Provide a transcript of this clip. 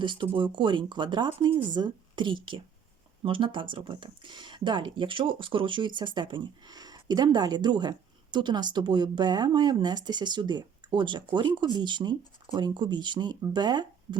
З тобою корінь квадратний з трійки. Можна так зробити. Далі, якщо скорочуються степені. Ідемо далі. Друге. Тут у нас з тобою b має внестися сюди. Отже, корінь кубічний b.